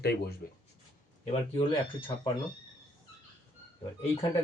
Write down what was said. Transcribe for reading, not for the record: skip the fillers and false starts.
এটাই বসবে। এবার কি হলো? 156। এবার এইখানটা।